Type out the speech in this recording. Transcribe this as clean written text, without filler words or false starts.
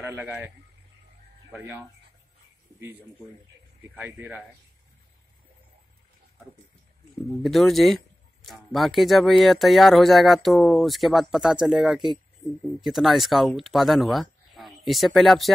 लगाए हैं, बढ़िया बीज हमको दिखाई दे रहा है। विदुर जी, हाँ। बाकी जब ये तैयार हो जाएगा तो उसके बाद पता चलेगा कि कितना इसका उत्पादन हुआ। हाँ। इससे पहले आपसे।